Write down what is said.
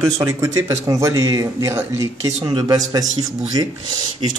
Peu sur les côtés parce qu'on voit les caissons de base passifs bouger et je